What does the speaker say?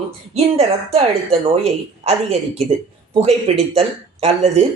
இந்த இரத்த அழுத்த நோயை அதிகரிக்குது. புகைப்பிடித்தல் அல்லது